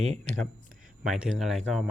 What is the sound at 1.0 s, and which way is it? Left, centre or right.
Speech, centre.